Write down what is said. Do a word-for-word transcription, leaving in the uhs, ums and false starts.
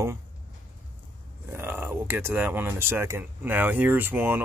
Uh, we'll get to that one in a second. Now here's one.